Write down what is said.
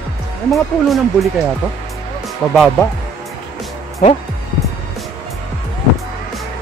May mga puno ng buli kaya to? Bababa. Oh?